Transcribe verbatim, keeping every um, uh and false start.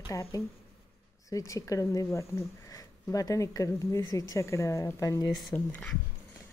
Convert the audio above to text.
Tapping switch ఇక్కడ ఉంది, button button ఇక్కడ ఉంది, స్విచ్ అక్కడ పనిచేస్తుంది.